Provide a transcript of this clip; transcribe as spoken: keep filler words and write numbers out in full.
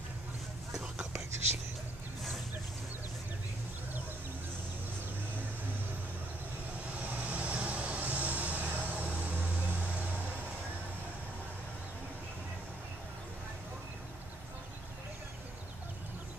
Go on, go back to sleep.